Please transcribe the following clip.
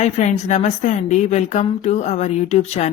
Hi friends, నమస్తే అండి. Welcome to our YouTube channel.